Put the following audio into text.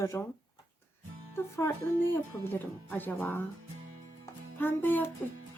Da farklı ne yapabilirim acaba? Pembe yap.